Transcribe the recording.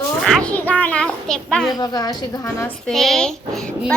अशी घाण असते. हे बघा, अशी घाण असते. ते.